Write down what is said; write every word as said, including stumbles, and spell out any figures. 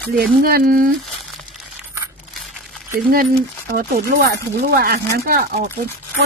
เหรียญเงิน เหรียญเงินเออตูดรั่วถุงรั่วอ่ะงั้นก็ออกเป็น